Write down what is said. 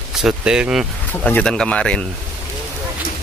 Syuting lanjutan kemarin.